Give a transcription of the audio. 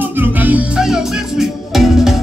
Hey yo, mix me.